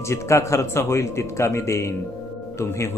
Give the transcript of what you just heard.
जितका खर्च होईल तितका मी देईन. तुम्ही.